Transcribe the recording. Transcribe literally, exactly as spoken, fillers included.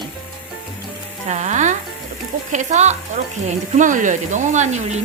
자, 이렇게 꼭 해서 이렇게 이제 그만 올려야 돼. 너무 많이 올리면.